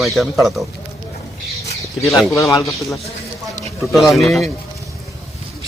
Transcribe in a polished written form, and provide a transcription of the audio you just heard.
माहिती आम्ही काढत आहोत. किती लाख रुपयाचा माल जप्त केला? टोटल आम्ही.